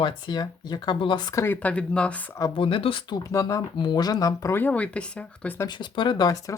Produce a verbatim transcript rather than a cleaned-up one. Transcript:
Яка була скрита від нас або недоступна нам, може нам проявитися. Хтось нам щось передасть.